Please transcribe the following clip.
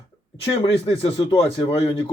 Чим різниця ситуація в районі?